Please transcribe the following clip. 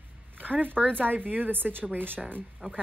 Kind of bird's eye view the situation, okay?